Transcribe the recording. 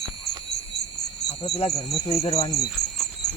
આપણે પેલા ઘરમાં ચોરી કરવાની.